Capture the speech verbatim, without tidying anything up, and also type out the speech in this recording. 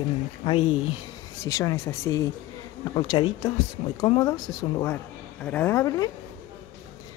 Hay sillones así acolchaditos, muy cómodos, es un lugar agradable.